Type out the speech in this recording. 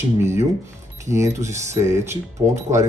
507.40.